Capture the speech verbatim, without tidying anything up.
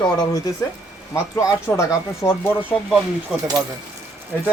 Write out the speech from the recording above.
Order হইতেছে মাত্র আটশো টাকা। আপনি শর্ট বড় সবভাবে ইউজ করতে পারবেন। এটা।